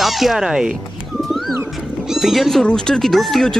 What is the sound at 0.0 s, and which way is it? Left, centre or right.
Speech, centre.